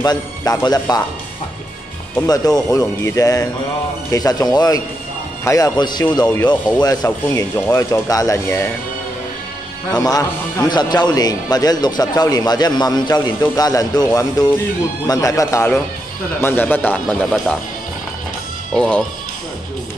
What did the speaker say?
分大過100，咁啊都好容易啫。其實仲可以睇下個銷路，如果好咧，受歡迎，仲可以再加印嘅，係嘛？50週年或者60週年或者55週年都加印都，我諗都問題不大咯，問題不大，問題不大，好好。